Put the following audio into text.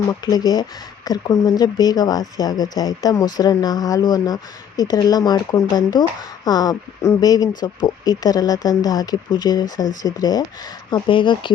ಮಕ್ಕಳಿಗೆ ಕರ್ಕೊಂಡು ಬಂದರೆ ಬೇಗ ವಾಸಿ ಆಗುತ್ತೆ, ಆಯಿತಾ. ಮೊಸರನ್ನ, ಹಾಲು ಅನ್ನ ಈ ಥರ ಎಲ್ಲ ಮಾಡ್ಕೊಂಡು ಬಂದು, ಬೇವಿನ ಸೊಪ್ಪು ಈ ಥರ ಎಲ್ಲ ತಂದು ಹಾಕಿ ಪೂಜೆ ಸಲ್ಲಿಸಿದ್ರೆ ಬೇಗ.